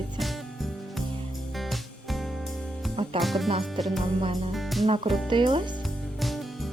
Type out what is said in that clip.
Отак, одна сторона в мене накрутилась.